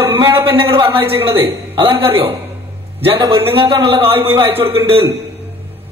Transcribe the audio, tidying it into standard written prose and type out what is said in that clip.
ഉമ്മയാണ് ഇപ്പൊ എന്നെ ഇങ്ങോട്ട് പറഞ്ഞയച്ചേക്കണത്. അതെനിക്കറിയോ? എന്റെ പെണ്ണുങ്ങൾക്കാണുള്ള കായ് പോയി വായിച്ചു കൊടുക്കുന്നുണ്ട്.